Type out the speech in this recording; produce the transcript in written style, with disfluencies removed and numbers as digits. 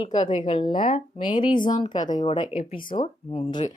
கதைகளில் மேரிசான் கதையோட எபிசோட் 3.